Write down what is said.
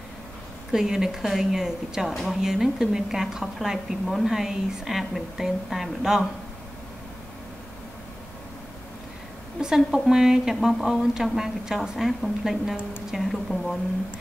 គឺយើងនឹងឃើញក្រចករបស់យើងហ្នឹងគឺមានការខុសប្លែកពីមុនហើយស្អាតមែនទែនតែម្ដង។ បើសិនពុកម៉ែចាបងប្អូនចង់បានក្រចកស្អាតកុំភ្លេចនៅចារូបមន្ត។